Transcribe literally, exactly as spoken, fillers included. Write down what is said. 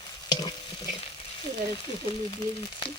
এবার একটু হলুদ দিয়ে দিচ্ছি।